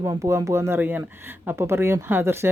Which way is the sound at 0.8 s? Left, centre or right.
Right.